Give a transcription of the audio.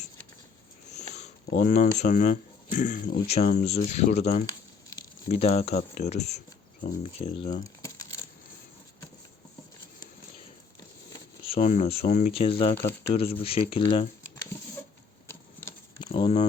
Ondan sonra uçağımızı şuradan bir daha katlıyoruz. Son bir kez daha. Sonra son bir kez daha katlıyoruz bu şekilde. Ondan